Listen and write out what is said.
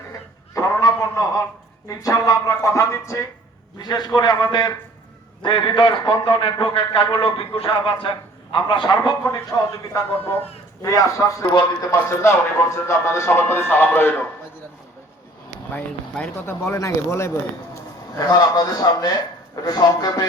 শরণাপন্ন হন। ইনশাল্লাহ আমরা কথা দিচ্ছি। বিশেষ করে আমাদের যে হৃদয় স্পন্দন অ্যাডভোকেট কাইমুল হক রিঙ্কু সাহেব আছেন, আমরা সার্বক্ষণিক সহযোগিতা করব এই আশ্বাস। দিতে পারছেন না, উনি বলছেন যে আপনাদের সবার প্রতি সালাম রইল। বাইরের কথা বলেন আগে, বলে বলে। এখন আপনাদের সামনে একটু সংক্ষেপে।